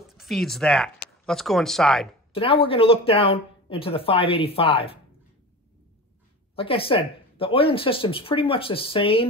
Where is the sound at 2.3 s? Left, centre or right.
Centre.